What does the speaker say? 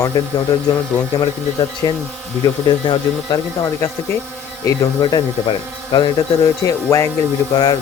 Content ক্রিয়েটরের জন্য drone camera কিনতে চাচ্ছেন ভিডিও ফুটেজ নেওয়ার জন্য, তারা কিন্তু আমাদের কাছ থেকে এই ড্রোন ক্যামেরাটা নিতে পারেন, কারণ এটাতে রয়েছে wide angle video করার।